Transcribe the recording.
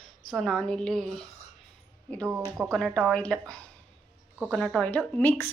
So ನಾನಿಲ್ಲಿ ಇದು coconut oil mix.